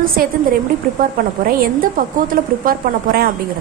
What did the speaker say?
சேர்த்து இந்த remedy prepare பண்ண போகிறேன். எந்த பக்குவத்தில் ப்ரிப்பேர் பண்ண போகிறேன் அப்படிங்கிறத.